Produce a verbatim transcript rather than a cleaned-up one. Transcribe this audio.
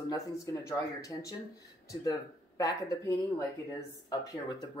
Nothing's gonna draw your attention to the back of the painting like it is up here with the